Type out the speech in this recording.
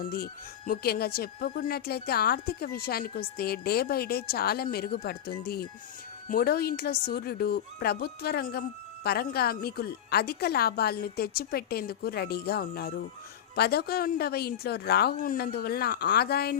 ముఖ్యంగా చెప్పుకున్నట్లయితే ఆర్థిక విషయానికి వస్తే day by day చాలా మెరుగుపడుతుంది. మూడో ఇంట్లో సూర్యుడు ప్రభుత్వ రంగం పరంగా మీకు అధిక లాభాలను తెచ్చిపెట్టేందుకు రెడీగా ఉన్నారు. 11వ ఇంట్లో రాహు ఉన్నందువలన ఆదాయాన్ని